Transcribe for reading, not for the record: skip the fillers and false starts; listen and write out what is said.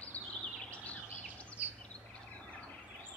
(no speech)